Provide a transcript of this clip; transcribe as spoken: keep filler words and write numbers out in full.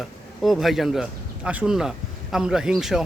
ও ভাইজানরা, আসুন না আমরা হিংসা।